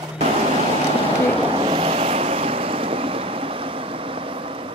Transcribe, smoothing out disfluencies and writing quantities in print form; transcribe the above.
Okay.